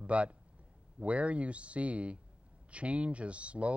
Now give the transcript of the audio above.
But where you see changes slow.